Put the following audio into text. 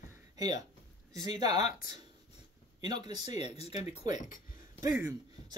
Here, you see that? You're not going to see it because it's going to be quick. Boom! So